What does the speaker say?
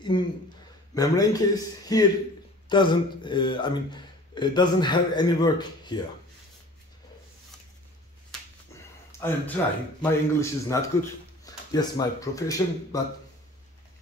In membrane case here doesn't have any work here. I am trying. My English is not good. Yes, my profession, but.